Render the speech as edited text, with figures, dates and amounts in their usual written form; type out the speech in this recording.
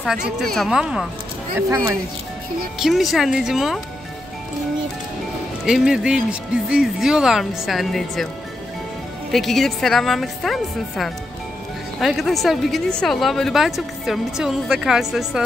Sen çektir, tamam mı? Efendim anneciğim. Kimmiş anneciğim o? Emir. Emir değilmiş. Bizi izliyorlarmış anneciğim. Peki gidip selam vermek ister misin sen? Arkadaşlar bir gün inşallah böyle ben çok istiyorum. Birçoğunuzla karşılaşalım.